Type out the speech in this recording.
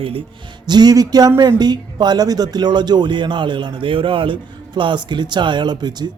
ജീവിക്കാൻ വേണ്ടി പല വിധത്തിലുള്ള ജോലി ചെയ്യണ ആളുകളാണ്. ഇതേ ഒരാൾ ഫ്ലാസ്കിൽ ചായ തിളപ്പിച്ച്.